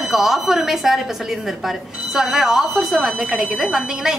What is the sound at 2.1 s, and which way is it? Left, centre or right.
Speech, centre.